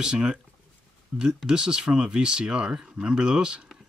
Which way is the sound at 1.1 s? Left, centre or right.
Centre.